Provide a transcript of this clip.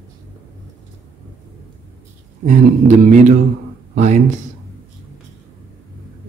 And the middle lines.